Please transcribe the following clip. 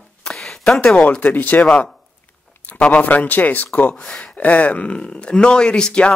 Tante volte, diceva Papa Francesco, noi rischiamo